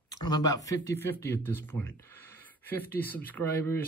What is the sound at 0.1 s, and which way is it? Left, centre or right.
Speech, centre.